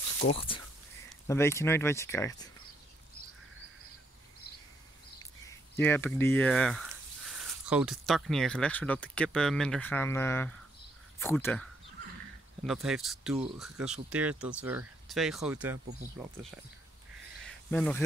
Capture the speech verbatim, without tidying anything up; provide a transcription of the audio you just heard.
Gekocht. Dan weet je nooit wat je krijgt. Hier heb ik die uh, grote tak neergelegd, zodat de kippen minder gaan uh, vroeten. En dat heeft ertoe geresulteerd dat er twee grote pompoenplanten zijn. Ik ben nog heel